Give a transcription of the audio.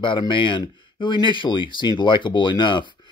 About a man who initially seemed likable enough.